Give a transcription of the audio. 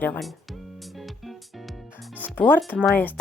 Спорт має.